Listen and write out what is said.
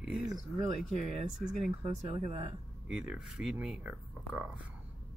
He's really curious. He's getting closer. Look at that. Either feed me or fuck off.